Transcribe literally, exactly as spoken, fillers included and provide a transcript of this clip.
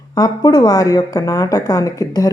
అప్పుడు వారి యొక్క నాటకానికి.